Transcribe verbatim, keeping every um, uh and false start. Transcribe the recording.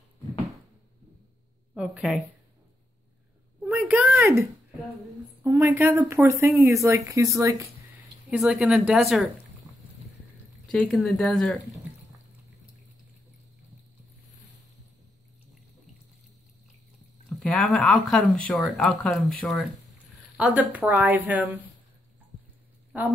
Okay. Oh my God. Oh my God, the poor thing. He's like, he's like, he's like in a desert. Jake in the desert. Okay, I'm, I'll cut him short. I'll cut him short. I'll deprive him. I'll